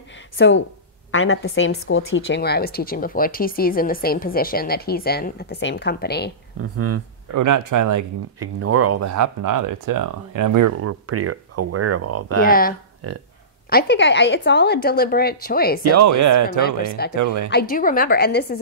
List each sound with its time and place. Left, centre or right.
0.4 s a woman's voice: left
6.6 s speech: right
7.3 s speech: right
8.5 s speech: right
10.8 s speech: right
12.4 s a woman's voice: left
13.0 s speech: right
13.7 s a woman's voice: left
15.8 s speech: right
16.5 s a woman's voice: left
17.1 s speech: right
17.5 s a woman's voice: left